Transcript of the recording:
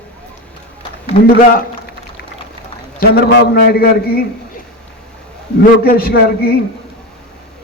ముందుగా చంద్రబాబు నాయుడు గారికి, లోకేష్ గారికి.